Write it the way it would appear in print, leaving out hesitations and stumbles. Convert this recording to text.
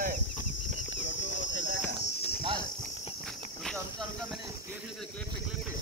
रुक जा, रुक जा, मैंने क्लिप निकले, क्लिप पे।